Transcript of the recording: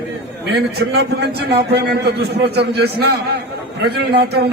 నేను చిన్నప్పటి నుంచి నా పైన ఎంత దుష్ప్రచారం చేసినా ప్రజలు నాతో.